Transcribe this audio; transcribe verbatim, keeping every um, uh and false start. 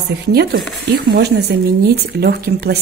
Их нету, их можно заменить легким пластилином.